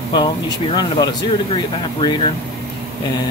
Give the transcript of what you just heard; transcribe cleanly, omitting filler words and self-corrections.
Well, you should be running about a 0-degree evaporator and